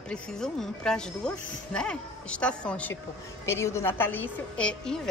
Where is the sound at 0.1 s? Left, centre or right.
Centre.